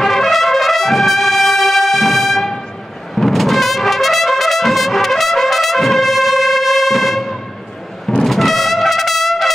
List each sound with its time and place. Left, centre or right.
0.0 s brass instrument: centre
8.2 s trumpet: centre